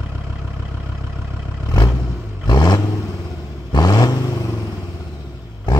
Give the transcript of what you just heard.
(no speech)